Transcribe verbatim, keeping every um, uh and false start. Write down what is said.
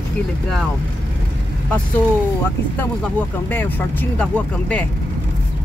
Que legal. Passou, aqui estamos na Rua Cambé, o shortinho da Rua Cambé.